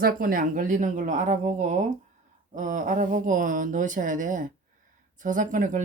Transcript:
저작권에 안 걸리는 걸로 알아보고 넣으셔야 돼. 저작권에.